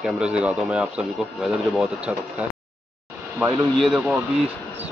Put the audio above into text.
कैमरे से दिखाता हूँ मैं आप सभी को, वेदर जो बहुत अच्छा रखा है भाई लोग। ये देखो अभी।